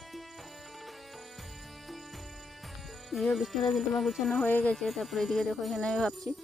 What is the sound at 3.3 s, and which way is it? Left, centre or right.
Speech, centre.